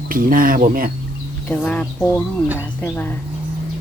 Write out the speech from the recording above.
ผีนาบ่แม่ แต่ว่าปู่เฮานั่นล่ะแต่ว่า